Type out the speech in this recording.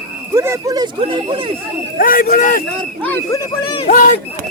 খুনি পুলিশ, খুনি পুলিশ, এই পুলিশ, এই খুনি পুলিশ। এই।